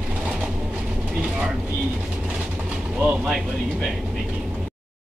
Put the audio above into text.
BRB. Whoa, Mike, what are you making?